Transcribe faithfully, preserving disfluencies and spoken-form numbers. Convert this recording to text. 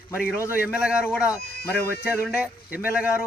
మరి ఈరోజు ఎమ్మెల్యే గారు కూడా మరి వచ్చేది ఉండే ఎమ్మెల్యే గారు.